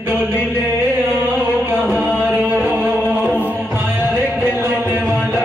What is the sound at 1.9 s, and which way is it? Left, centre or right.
Music, right.